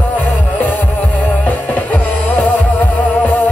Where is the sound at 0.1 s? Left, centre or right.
Left.